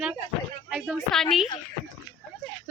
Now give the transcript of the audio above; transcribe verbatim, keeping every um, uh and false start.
একদম সানি।